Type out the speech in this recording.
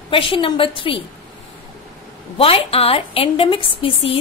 Question number 3. Why are endemic species